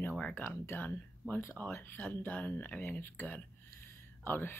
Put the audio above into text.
Know where I got them done. Once all is said and done and everything is good, I'll just